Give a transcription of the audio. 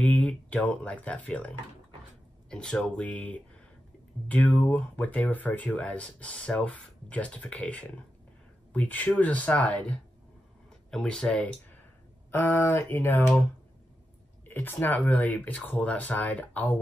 We don't like that feeling. And so we do what they refer to as self-justification. We choose a side and we say, you know, it's not really, it's cold outside. I'll